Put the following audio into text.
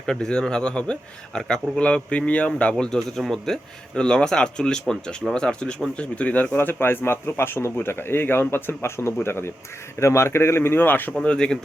একটা ডিজাইনের হাতা হবে। আর কাপড়গুলো হবে প্রিমিয়াম ডাবল জর্জেটের মধ্যে। এটা লং আছে 48-50, লং আছে 48-50, ভিতরে ইনার করা আছে। প্রাইস মাত্র 590 টাকা। এই গাউন পাচ্ছেন 590 টাকা দিয়ে। এটা মার্কেটে গেলে মিনিমাম 850 দিয়ে কিন্তু।